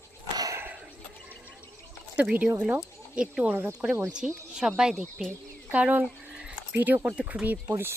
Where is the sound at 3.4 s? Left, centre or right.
Right.